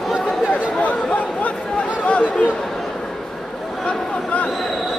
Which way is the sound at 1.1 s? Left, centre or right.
Left.